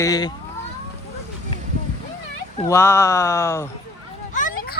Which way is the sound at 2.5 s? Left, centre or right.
Centre.